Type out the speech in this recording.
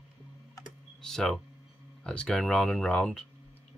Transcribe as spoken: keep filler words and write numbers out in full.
So as it's going round and round,